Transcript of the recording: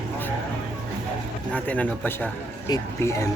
Natin ano pa siya, 8 p.m.